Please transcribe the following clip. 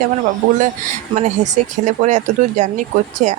আমার বাবুগুলো মানে হেসে খেলে পরে এতদূর জার্নি করছে।